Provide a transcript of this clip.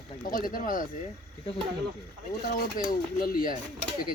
সকল জাতের মাছ আছে। এটা কত? ও তারা ওগুলো লিয়া।